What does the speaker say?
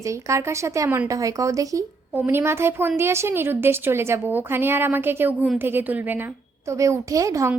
যাই। কার কার সাথে এমনটা হয় কও দেখি? অমনি মাথায় ফোন দিয়ে এসে নিরুদ্দেশ চলে যাব, ওখানে আর আমাকে কেউ ঘুম থেকে তুলবে না। তবে উঠে ঢং।